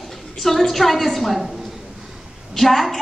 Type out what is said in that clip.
So let's try this one. Jack.